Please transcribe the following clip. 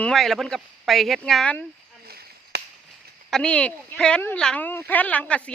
ไว้แล้วเพิ่นก็ไปเฮ็ดงาน อันนี้แผนหลังเกษี